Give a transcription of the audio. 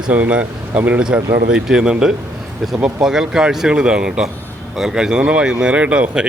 അങ്ങനെ കമ്പനിയുടെ ചേട്ടനവിടെ വെയിറ്റ് ചെയ്യുന്നുണ്ട്. അപ്പോൾ പകൽ കാഴ്ചകൾ ഇതാണ് കേട്ടോ. പകൽ കാഴ്ച എന്ന് പറഞ്ഞാൽ വൈകുന്നേരം കേട്ടോ.